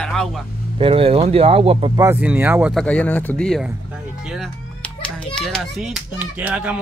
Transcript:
Agua. Pero ¿de dónde agua, papá? Si ni agua está cayendo en estos días. Tan siquiera así, tan siquiera como.